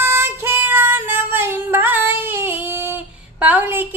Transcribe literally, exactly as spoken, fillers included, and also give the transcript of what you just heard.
खेळा न बहीण बाई, पावले.